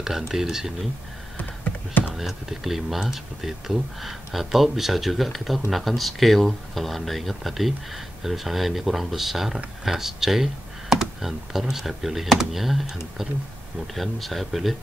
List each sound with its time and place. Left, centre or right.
0.0 s speech: centre
1.4 s computer keyboard: left
2.1 s speech: centre